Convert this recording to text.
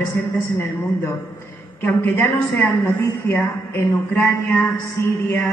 Presentes en el mundo, que aunque ya no sean noticia, en Ucrania, Siria,